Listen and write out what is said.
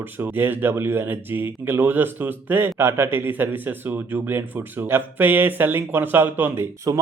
JSW energy. ఇంకా losers చూస్తే Tata tele services, Jubilant foods. FII selling కొనసాగుతోంది.